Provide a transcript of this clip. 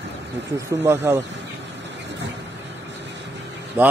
Uçursun bakalım.